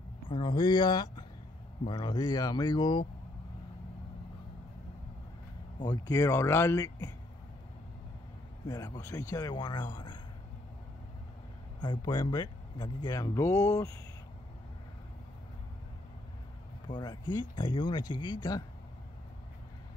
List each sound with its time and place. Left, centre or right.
0.3 s speech: centre
5.8 s speech: centre
8.6 s a man's voice: centre
11.8 s speech: centre
16.8 s speech: centre